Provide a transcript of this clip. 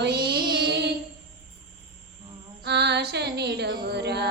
ఆశ నిడవురా.